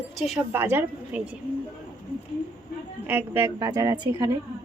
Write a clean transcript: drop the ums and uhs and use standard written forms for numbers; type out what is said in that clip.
হচ্ছে সব বাজার, এই যে এক ব্যাগ বাজার আছে এখানে।